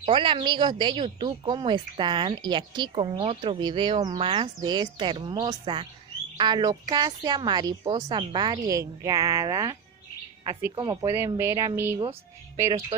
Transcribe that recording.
Hola amigos de YouTube, ¿cómo están? Y aquí con otro video más de esta hermosa Alocasia mariposa variegada. Así como pueden ver, amigos, pero estoy